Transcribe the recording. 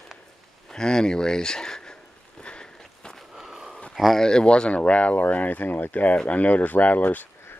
Anyways, it wasn't a rattler or anything like that. I know there's rattlers.